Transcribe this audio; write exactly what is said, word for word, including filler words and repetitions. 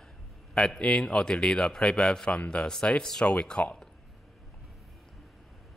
Add in or delete a playback from the saved show record.